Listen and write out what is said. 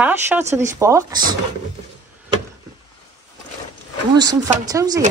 Cash out of this box. Oh, there's some photos here.